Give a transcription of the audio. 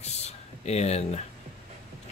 In.